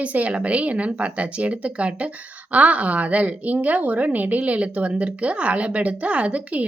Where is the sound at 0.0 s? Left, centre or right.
Right.